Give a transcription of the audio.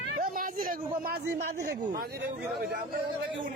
এ মাঝি খেগু গো, মাঝি, মাঝি খেগু। মাঝি খেগু কিতা কইছে? আমরা ওটা কি?